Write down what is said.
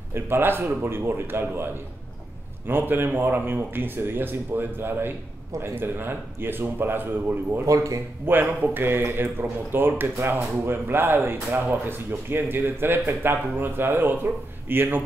El Palacio del Voleibol Ricardo Arias. No tenemos ahora mismo 15 días sin poder entrar ahí a entrenar, y eso es un palacio de voleibol. ¿Por qué? Bueno, porque el promotor que trajo a Rubén Blades y trajo a qué sé yo quién, tiene tres espectáculos uno detrás de otro, y él no